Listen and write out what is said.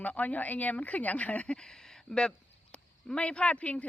เนาะอ้อยแอแงมันคือหยัง แบบ ไม่พาดพิงถึง